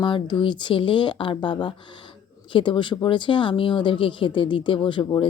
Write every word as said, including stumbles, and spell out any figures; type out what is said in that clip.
আমার দুই ছেলে আর বাবা খেতে বসে পড়েছে, আমিও ওদেরকে খেতে দিতে বসে পড়েছি।